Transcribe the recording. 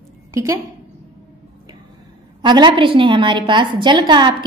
ठीक है, अगला प्रश्न है हमारे पास, जल का आपके